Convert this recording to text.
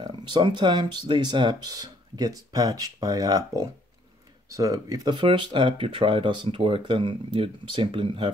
Sometimes these apps get patched by Apple. So if the first app you try doesn't work, then you simply have